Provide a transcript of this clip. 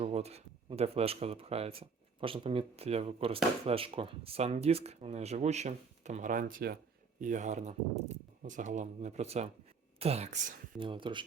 От, де флешка запхається. Можна помітити, я використав флешку SanDisk, вони живучі, там гарантія є гарна. Загалом не про це. Так, трошки.